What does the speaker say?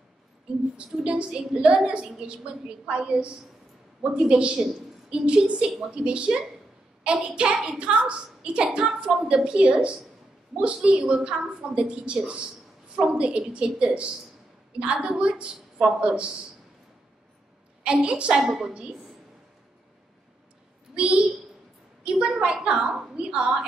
Students, learners' engagement requires motivation, intrinsic motivation, and it can come from the peers. Mostly it will come from the teachers, from the educators. In other words, from us. And in Cybergogy, we, even right now, we are